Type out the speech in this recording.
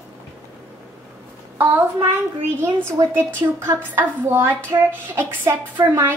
All of my ingredients with the 2 cups of water, except for my